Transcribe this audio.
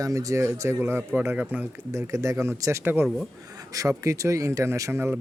আমি যেগুলো প্রোডাক্ট আপনাদেরকে দেখানোর চেষ্টা করব সব কিছুই ইন্টারন্যাশনাল।